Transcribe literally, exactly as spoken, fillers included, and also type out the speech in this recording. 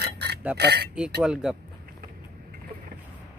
Dapat equal gap.